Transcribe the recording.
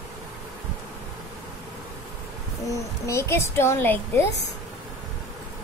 Make a stone like this.